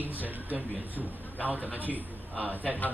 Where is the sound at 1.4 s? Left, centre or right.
Left.